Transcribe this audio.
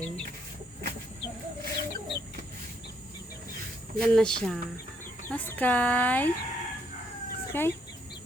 Yan na siya. Ah, Sky. Sky.